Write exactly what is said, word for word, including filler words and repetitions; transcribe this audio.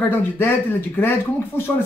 Cartão de débito, ele é de crédito, como que funciona?